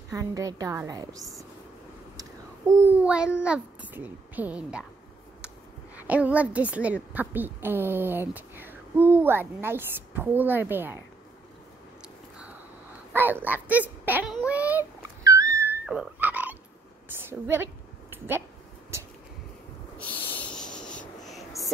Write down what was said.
$100. Ooh, I love this little panda. I love this little puppy and ooh, a nice polar bear. I love this penguin. Rabbit, rabbit, rabbit.